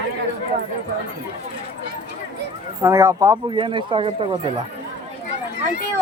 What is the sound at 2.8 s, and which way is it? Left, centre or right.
Speech, centre.